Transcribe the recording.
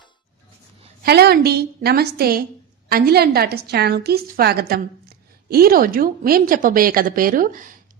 Hello అండి, నమస్తే. అంజలి and daughters ఛానల్కి స్వాగతం. ఈరోజు మేం చెప్పబోయే కథ పేరు